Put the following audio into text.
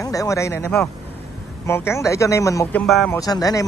Để ngoài đây nè anh em thấy không? Màu trắng để cho anh em mình 130, màu xanh để anh em.